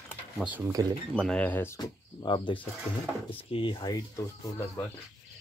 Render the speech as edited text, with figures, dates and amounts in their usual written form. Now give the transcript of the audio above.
Mushroom के लिए बनाया है इसको। आप देख सकते हैं इसकी हाइट दोस्तों लगभग।